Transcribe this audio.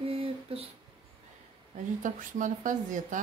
Que a gente tá acostumado a fazer, tá?